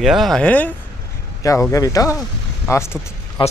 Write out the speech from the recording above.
गया है, क्या हो गया बेटा? आज तो।